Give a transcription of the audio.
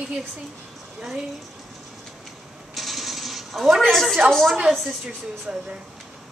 I want to sister suicide there.